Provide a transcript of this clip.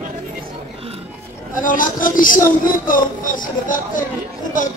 Alors la tradition veut qu'on fasse le baptême du troubadour.